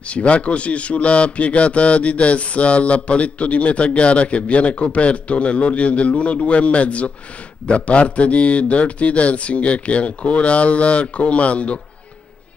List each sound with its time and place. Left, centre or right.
0.1 s a man's voice: left